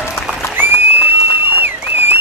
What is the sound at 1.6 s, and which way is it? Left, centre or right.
Applause, right.